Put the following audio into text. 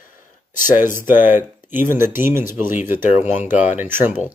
says that even the demons believe that there are one God and tremble.